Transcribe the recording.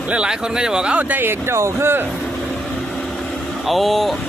หลายๆคนก็จะบอกเอ้าใจเอกเจ้าคือ เอา